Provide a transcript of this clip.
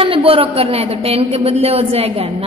हमें बोरो करना है तो 10 के बदले हो जाएगा।